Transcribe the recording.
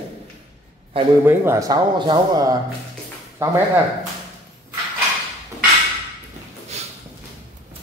20 miếng là 6 mét ha.